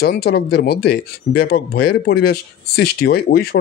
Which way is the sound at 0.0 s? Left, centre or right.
Left.